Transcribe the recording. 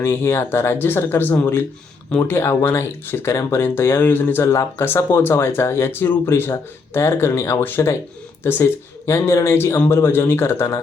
हे आता राज्य सरकारसमोरील मोठे आव्हान आहे. शेतकऱ्यांपर्यंत या योजनेचा लाभ कसा पोहोचवायचा याची रूपरेषा तयार करणे आवश्यक आहे. तसेच या निर्णयाची अंमलबजावणी करताना.